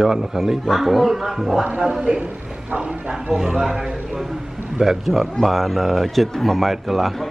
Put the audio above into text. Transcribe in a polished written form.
Yard នៅខាងនេះបងប្អូន Backyard បានជិត1ម៉ែត្រកន្លះ។